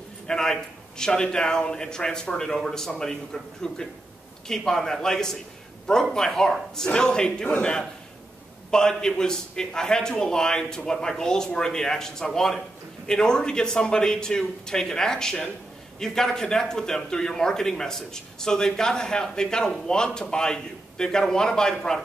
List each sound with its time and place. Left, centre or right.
0.3 s a man's voice: centre
8.6 s a man's voice: centre